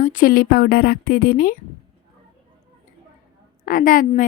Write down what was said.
Chilli powder ಹಾಕ್ತಿದ್ದೀನಿ. ಅದಾದಮೇಲೆ.